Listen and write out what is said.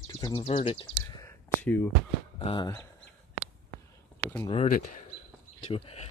To convert it to